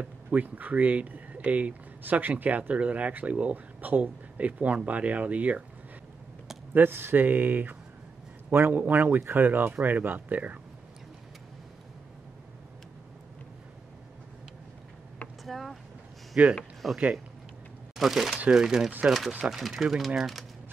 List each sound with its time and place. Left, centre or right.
0.3 s speech: right
6.7 s speech: right
15.4 s vehicle: centre
16.4 s speech: right
16.8 s speech: centre